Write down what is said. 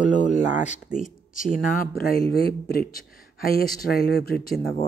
లాస్ట్ది Chenab railway bridge, highest railway bridge in the world.